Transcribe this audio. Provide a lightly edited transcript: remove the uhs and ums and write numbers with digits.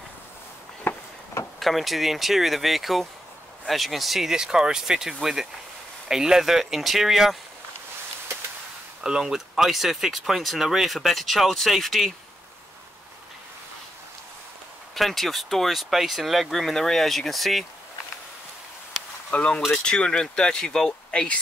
Coming to the interior of the vehicle, as you can see, this car is fitted with a leather interior, along with ISOFIX points in the rear for better child safety. Plenty of storage space and legroom in the rear, as you can see, along with a 230 volt AC.